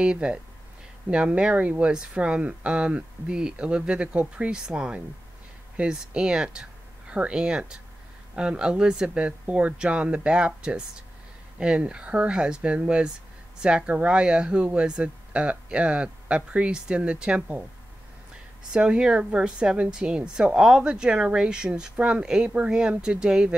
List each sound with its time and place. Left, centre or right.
0.0 s speech: centre
18.7 s speech: centre